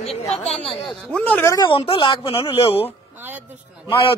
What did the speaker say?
ఉన్నోళ్ళు వెలిగే వంత లేకపోయినా లేవు. మా.